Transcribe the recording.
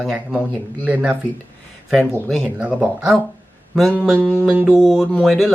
ไงมองเห็นเลื่อนหน้า feed แฟนผมก็เห็นแล้วก็บอก เอ้า มึงดูมวยด้วยเหรอ?